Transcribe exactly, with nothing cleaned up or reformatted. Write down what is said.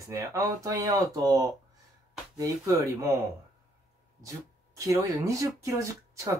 ですね。アウトインアウトで行くよりも、じゅっキロ以上、にじゅっキロ近